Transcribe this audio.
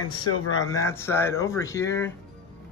Silver on that side. Over here,